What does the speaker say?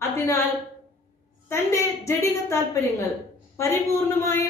അതിനാൽ തന്റെ ജഡിക താല്പര്യങ്ങൾ പരിപൂർണമായും.